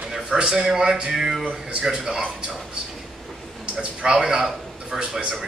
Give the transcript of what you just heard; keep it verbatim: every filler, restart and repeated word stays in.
And their first thing they want to do is go to the honky tonks. That's probably not the first place that we